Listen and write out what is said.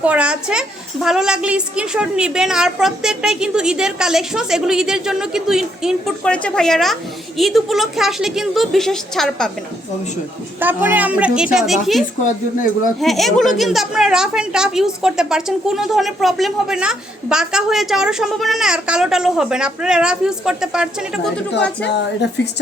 করা আছে। ভালো লাগলে স্ক্রিনশট নেবেন। আর প্রত্যেকটাই কিন্তু ঈদের কালেকশন, এগুলো ঈদের জন্য কিন্তু ইনপুট করেছে ভাইয়ারা। ঈদ উপলক্ষে আসলে কিন্তু বিশেষ ছাড় পাবেন। অবশ্যই। তারপরে আমরা এটা দেখি। ইউজ করার জন্য এগুলো। হ্যাঁ, এগুলো কিন্তু আপনারা rough and tough use করতে পারছেন, কোনো ধরনের প্রবলেম হবে না, বাঁকা হয়ে যাওয়ারও সম্ভাবনা নাই, আর কালো টালো হবে না। আপনারা রাফ ইউজ করতে পারছেন। এটা কতটুকু আছে? এটা ফিক্সড।